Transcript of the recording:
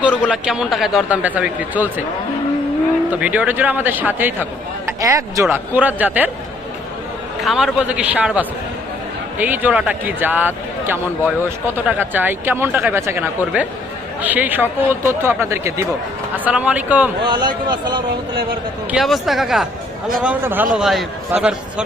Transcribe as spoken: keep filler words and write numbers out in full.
গরুগুলা কেমন টাকায় দরদাম বেচা বিক্রি চলছে, তো ভিডিওটা জুড়ে আমাদের সাথেই থাকুন। এক জোড়া কুরাত জাতের খামার উপযোগী ষাঁড় বাছুর, এই জোড়াটা কি জাত, কেমন বয়স, কত টাকা চাই, কেমন টাকায় বেচা কেনা করবে, সেই সকল তথ্য আপনাদেরকে দিব। আসসালামু আলাইকুম। ওয়ালাইকুম আসসালাম রহমতুল্লাহি বারাকাতুহু। কি অবস্থা কাকা? আল্লাহর রহমতে ভালো ভাই। বাজার।